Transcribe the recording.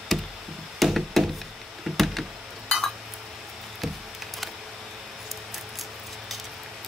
(no speech)